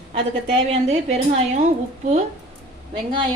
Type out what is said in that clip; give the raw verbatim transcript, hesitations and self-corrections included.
அதுக்கு தேவையானது பெருங்காயம், உப்பு, வெங்காயம்.